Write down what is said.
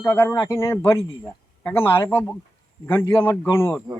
તગારું નાખીને એને ભરી દીધા, કારણ કે મારે પણ ઘંટીઓમાં જ ઘણું હતું.